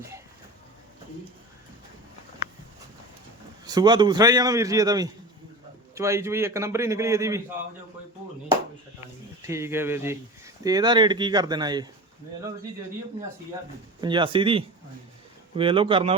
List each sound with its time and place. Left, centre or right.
3.7 s speech: centre
9.4 s speech: centre
14.0 s a man's voice: centre